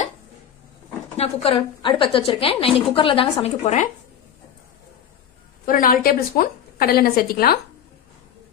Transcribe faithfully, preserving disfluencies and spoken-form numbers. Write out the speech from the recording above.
நான் குக்கர் அடுப்பத்த வச்சிருக்கேன். நான் இன்னைக்கு குக்கர்ல தாங்க சமைக்க போறேன். ஒரு நாலு டேபிள் ஸ்பூன் கடலெண்ணெய் சேர்த்திக்கலாம்.